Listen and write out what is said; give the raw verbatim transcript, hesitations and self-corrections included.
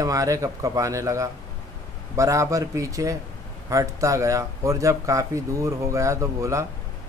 मारे कपकपाने लगा। बराबर पीछे हटता गया और जब काफ़ी दूर हो गया तो बोला।